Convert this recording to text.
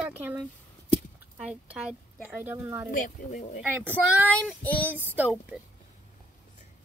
Cameron. I tied. I double knotted it. Wait. And Prime is stupid.